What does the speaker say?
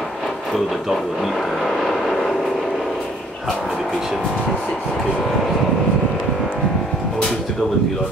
So the dog will need the heart medication. OK，那么就是这个问题咯。